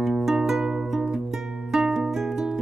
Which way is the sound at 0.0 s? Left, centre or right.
Centre.